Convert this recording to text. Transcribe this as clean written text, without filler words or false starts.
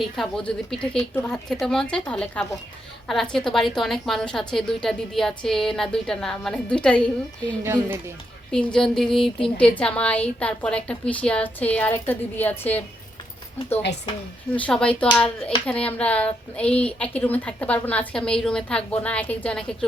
খাবো। যদি পিঠে খেয়ে একটু ভাত খেতে মন চায় তাহলে খাবো। আর আজকে তো বাড়িতে অনেক মানুষ আছে, দুইটা দিদি আছে, না দুইটা না মানে দুইটাই, তিনজন দিদি, তিনজন দিদি, তিনটে জামাই, তারপর একটা পিসি আছে আর একটা দিদি আছে। তো সবাই তো আর এখানে আমরা এই একই রুমে থাকতে পারবো না। আজকে আমি এই রুমে থাকবো না, এক একজন এক এক।